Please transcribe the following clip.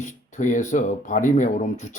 터에서 바림의 오름 주차.